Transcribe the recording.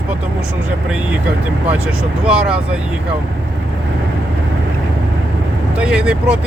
Тому що вже приїхав, тим паче, що два рази їхав. Та я й не проти.